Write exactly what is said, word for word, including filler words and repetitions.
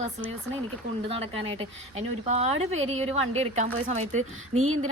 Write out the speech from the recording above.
Personal യൂസിന് എനിക്ക് കൊണ്ട് നടക്കാനായിട്ട്. എന്നെ ഒരുപാട് പേര് ഈ ഒരു വണ്ടി എടുക്കാൻ പോയ സമയത്ത് നീ എന്തിനാ.